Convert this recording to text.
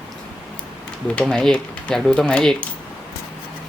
ดูตรงไหนอีก อยากดูตรงไหนอีก